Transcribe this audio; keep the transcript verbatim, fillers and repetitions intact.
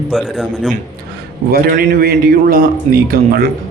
ബലരാമനും വരുണിനു വേണ്ടിയുള്ള നീക്കങ്ങൾ.